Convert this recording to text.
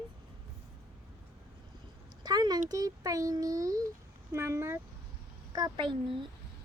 ถ้านังจี้ไปนี้มาม่าก็ไปนี้